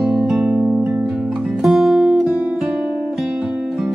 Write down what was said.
(no speech)